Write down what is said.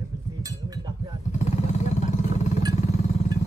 Mình tìm mình đặt ra.